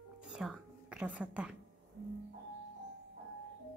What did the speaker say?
Все, красота.